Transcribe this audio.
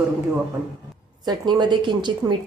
करून घेऊ आपण. चटणीमध्ये किंचित मीठ.